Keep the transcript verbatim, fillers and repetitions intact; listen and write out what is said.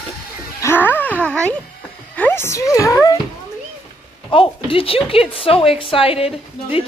Hi. Hi, sweetheart. Oh, did you get so excited? No, did